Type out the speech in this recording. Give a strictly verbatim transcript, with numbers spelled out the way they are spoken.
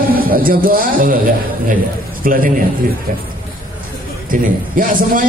Jawab doa. Oh enggak, enggak, enggak ya. Sebelah sini ya. Sini. Ya semuanya.